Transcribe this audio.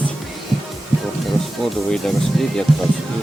Трохи розплоду, вийде розплід якраз.